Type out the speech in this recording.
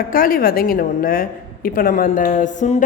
தக்காளி வதங்கின உடனே இப்போ நம்ம அந்த சுண்டல்.